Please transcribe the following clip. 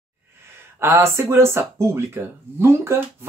A segurança pública nunca